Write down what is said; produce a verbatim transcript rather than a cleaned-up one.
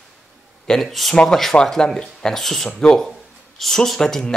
Yəni susmaqla kifayətlənmir. Yəni susun, yox. Sus və dinlə.